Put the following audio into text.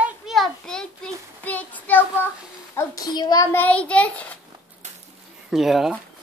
Make me a big, big, big snowball. Akira made it. Yeah.